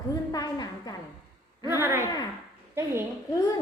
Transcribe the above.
คลื่นใต้น้ำจันทร์ เรื่องอะไร เจ้าหญิงคลื่น